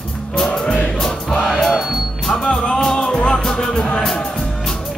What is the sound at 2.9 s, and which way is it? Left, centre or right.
Music, left.